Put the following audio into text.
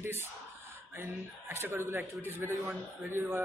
In extracurricular activities, whether you are.